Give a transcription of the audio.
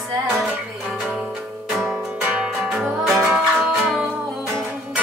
At me. Oh.